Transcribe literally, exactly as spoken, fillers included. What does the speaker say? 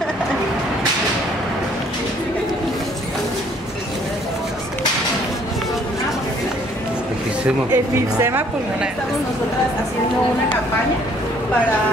Efisema. Efisema pulmonar. Estamos nosotras haciendo una campaña para